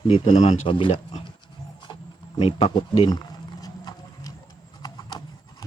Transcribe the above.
Dito naman sa kabila, may pakot din.